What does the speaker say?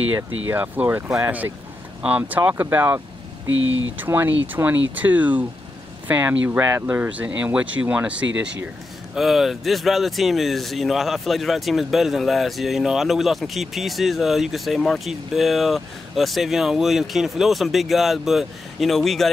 At the Florida Classic. Talk about the 2022 FAMU Rattlers and what you want to see this year. This Rattler team is, you know, I feel like this Rattler team is better than last year. You know, I know we lost some key pieces. You could say Markquese Bell, Savion Williams, Keenan. Those were some big guys, but, you know, we got